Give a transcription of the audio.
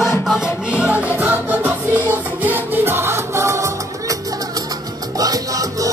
Cuerpo y el mío llenando el vacío, subiendo y bajando. Bailando.